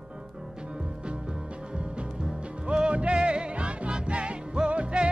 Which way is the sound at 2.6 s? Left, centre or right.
Right.